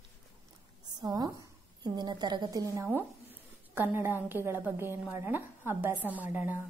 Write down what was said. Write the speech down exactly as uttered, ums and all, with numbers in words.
So ಇಂದಿನ ತರಗತಿಲಿ ನಾವು ಕನ್ನಡ ಅಂಕಿಗಳ ಬಗ್ಗೆ ಏನು ಮಾಡೋಣ, ಅಭ್ಯಾಸ ಮಾಡೋಣ.